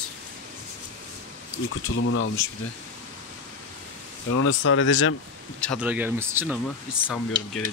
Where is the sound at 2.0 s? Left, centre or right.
Left.